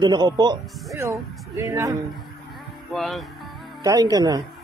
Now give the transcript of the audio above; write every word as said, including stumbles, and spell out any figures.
Doon ako po. Ayo, hindi na. Wa. Kain ka na.